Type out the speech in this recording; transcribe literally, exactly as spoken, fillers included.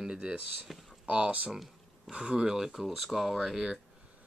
Into this awesome, really cool skull right here.